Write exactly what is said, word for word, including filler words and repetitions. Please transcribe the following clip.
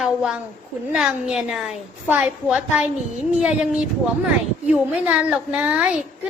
าววัง ขุนนางเมียนาย ฝ่ายผัวตายหนีเมียยังมีผัวใหม่ อยู่ไม่นานหรอกนายก็